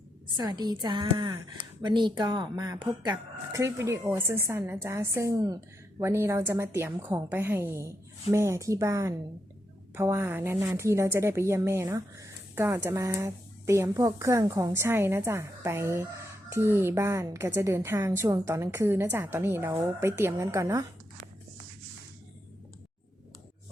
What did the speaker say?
สวัสดีจ้า วันนี้ก็มาพบกับคลิปวิดีโอสั้นๆนะจ๊ะ ซึ่งวันนี้เราจะมาเตรียมของไปให้แม่ที่บ้าน เพราะว่านานๆที่เราจะได้ไปเยี่ยมแม่เนาะ ก็จะมาเตรียมพวกเครื่องของใช้นะจ๊ะไปที่บ้านก็จะเดินทางช่วงตอนกลางคืนนะจ๊ะ ตอนนี้เราไปเตรียมกันก่อนเนาะ